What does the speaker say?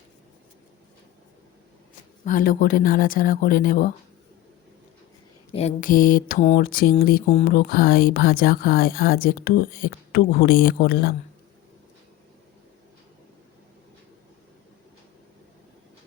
ভালো করে নাড়াচাড়া করে নেব। একঘেয়ে থোঁড় চিংড়ি কুমড়ো খাই, ভাজা খাই, আজ একটু একটু ঘুরিয়ে করলাম।